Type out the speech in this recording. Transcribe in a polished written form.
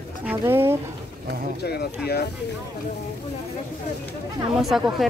A ver. Muchas gracias. Vamos a coger.